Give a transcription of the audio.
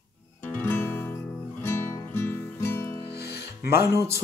من و.